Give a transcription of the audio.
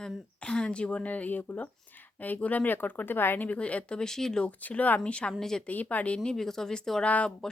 জীবনের ইয়েগুলো। এইগুলো আমি রেকর্ড করতে পারিনি, because এত বেশি লোক ছিল, আমি সামনে যেতেই পারিনি, because obviously ওরা।